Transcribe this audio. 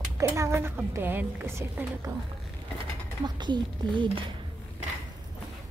Kailangan nakabend kasi talagang makitid.